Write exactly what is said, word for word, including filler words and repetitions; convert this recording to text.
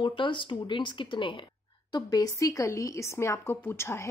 Total students कितने हैं। तो बेसिकली इसमें आपको पूछा है।